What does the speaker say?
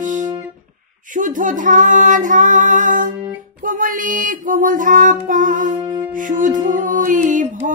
শুদ্ধ ধা ধা কোমলি কোমল ধাপা শুধুই।